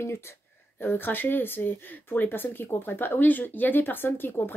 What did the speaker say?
Minutes. Cracher, c'est pour les personnes qui comprennent pas. Oui, il y a des personnes qui comprennent.